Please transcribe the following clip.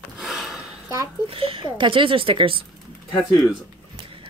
That's a sticker. Tattoos or stickers? Tattoos.